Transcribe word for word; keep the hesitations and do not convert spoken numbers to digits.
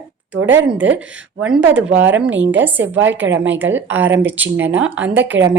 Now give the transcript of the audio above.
தொடர்ந்து ஒன்பது வாரம் நீங்கள் செவ்வாய்க்கிழமைகள் ஆரம்பிச்சிங்கன்னா அந்த கிழமை.